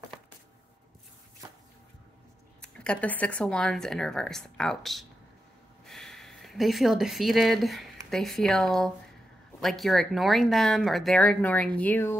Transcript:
I've got the Six of Wands in reverse. Ouch. They feel defeated. They feel like you're ignoring them or they're ignoring you.